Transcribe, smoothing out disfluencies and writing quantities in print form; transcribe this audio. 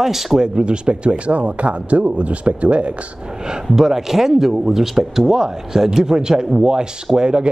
Squared with respect to x. Oh, I can't do it with respect to x, but I can do it with respect to y. So differentiate y squared, I get